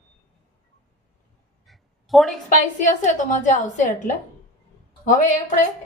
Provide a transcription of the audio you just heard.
થોડીક સ્પાઇસી હશે તો મજા આવશે. એટલે હવે આપણે